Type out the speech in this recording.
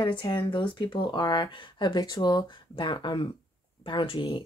Out of 10, those people are habitual boundary.